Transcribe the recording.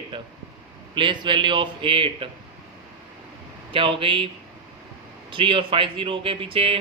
Place value of 8 क्या हो गई? 3 और 5 0 हो गए पीछे।